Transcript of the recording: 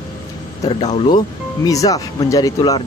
Terdahulu, Mizah menjadi tular.